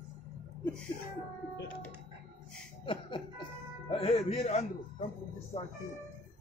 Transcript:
Hey, here, Andrew, come from this side too.